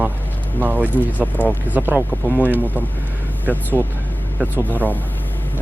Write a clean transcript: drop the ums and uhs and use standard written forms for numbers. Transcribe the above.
На одній заправці. Заправка, по-моєму, там 500 грам.